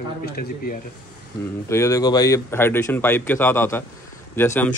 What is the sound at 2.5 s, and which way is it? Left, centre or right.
A man's voice, left.